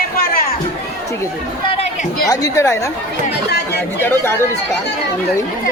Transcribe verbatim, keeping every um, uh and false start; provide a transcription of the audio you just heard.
ठीक आहे, ठीक आहे. हा जितड आहे ना? हा, जिताडो ताजो दिसता मंडळी.